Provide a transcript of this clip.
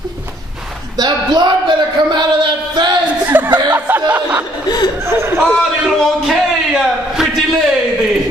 That blood better come out of that fence, you bastard! Are you okay, pretty lady?